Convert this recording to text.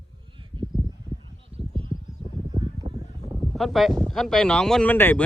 ขั้นไปหนองมันได้เบิด